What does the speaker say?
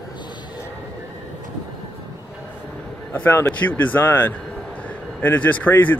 I found a cute design, and it's just crazy.